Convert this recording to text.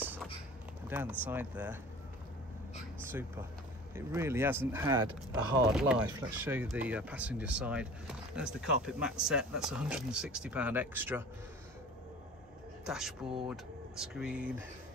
And down the side there, super. It really hasn't had a hard life. Let's show you the passenger side. There's the carpet mat set, that's £160 extra. Dashboard, screen.